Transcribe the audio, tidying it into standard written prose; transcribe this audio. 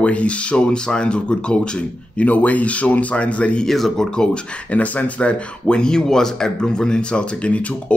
Where he's shown signs of good coaching, you know, where he's shown signs that he is a good coach, in a sense that when he was at Bloemfontein Celtic and he took